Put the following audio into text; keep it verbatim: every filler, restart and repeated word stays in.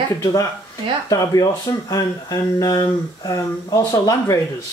Could do that. Yeah. That would be awesome. And and um, um, also Land Raiders.